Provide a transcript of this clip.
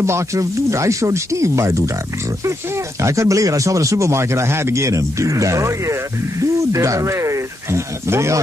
Box of doodads. I showed Steve my doodads. I couldn't believe it. I saw them at a supermarket. I had to get them. Doodads. Oh, yeah. Doodads. They're hilarious. They are.